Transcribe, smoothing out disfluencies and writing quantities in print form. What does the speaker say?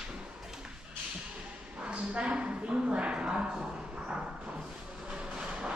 The Bank of England Archive.